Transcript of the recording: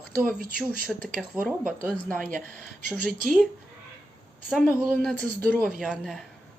Хто відчув, що таке хвороба, той знає, що в житті саме головне — це здоров'я, а не